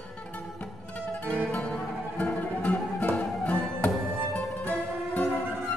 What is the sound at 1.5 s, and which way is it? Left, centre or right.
Music, left.